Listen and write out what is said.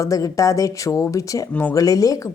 കിട്ടാതെ ക്ഷോഭിച്ച് മുകളിലേക്ക്.